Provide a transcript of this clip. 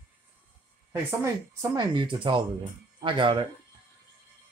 Hey, somebody mute the television. I got it.